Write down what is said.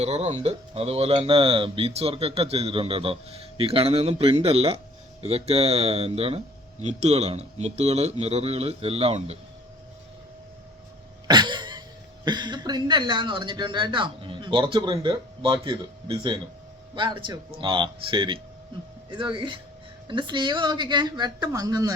മിററുണ്ട്, അതുപോലെ തന്നെ ബീഡ്സ് വർക്കൊക്കെ ചെയ്തിട്ടുണ്ട് കേട്ടോ. ഈ കാണുന്നതൊന്നും പ്രിന്റ് അല്ല, ഇതൊക്കെ എന്താണ്, മുത്തുകളാണ്. മുത്തുകള്, മിററുകള് എല്ലാം ഉണ്ട്. ഇത് പ്രിന്റ് അല്ല എന്ന് പറഞ്ഞിട്ടുണ്ട് കേട്ടോ. കുറച്ച് പ്രിന്റ്, ബാക്കി ഇത് ഡിസൈനും. വാ, അടച്ചു വെക്കൂ. ആ ശരി. ഇത് നോക്കി, എന്റെ സ്ലീവ് നോക്കിക്കേ, വെട്ടം മങ്ങുന്നു.